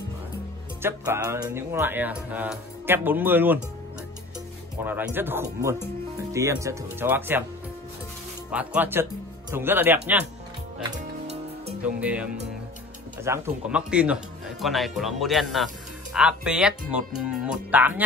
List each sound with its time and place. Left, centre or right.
0.8 s speech: centre
4.8 s speech: centre
8.5 s speech: centre
10.8 s music: right
12.0 s speech: centre